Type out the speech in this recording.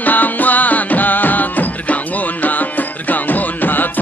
ང་ངོ་ན་རྒང་ངོ་ན་རྒང་ངོ་ན།